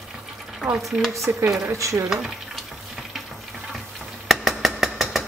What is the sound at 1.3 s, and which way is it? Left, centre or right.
Speech, right.